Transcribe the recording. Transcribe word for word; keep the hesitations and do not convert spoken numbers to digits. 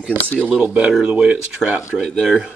You can see a little better the way it's trapped right there.